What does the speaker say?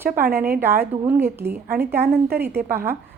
पाण्याने डाळ धुवून घेतली आणि त्यानंतर इथे पहा.